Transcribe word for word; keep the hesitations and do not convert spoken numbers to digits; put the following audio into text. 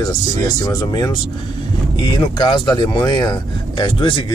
Seria assim mais ou menos. E no caso da Alemanha, as duas igrejas.